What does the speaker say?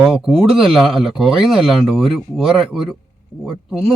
കൂടുതലല്ല, അല്ല കുറയുന്നതല്ലാണ്ട് വേറെ ഒരു ഒന്നും.